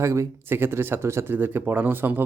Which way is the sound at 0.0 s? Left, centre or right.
Right.